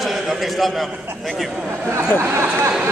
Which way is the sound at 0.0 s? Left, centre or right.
Centre.